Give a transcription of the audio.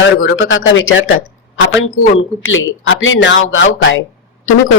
त्यावर गोरोबा काका विचारतात, आपण कोण, कुठले, आपले नाव गाव काय, तुम्ही?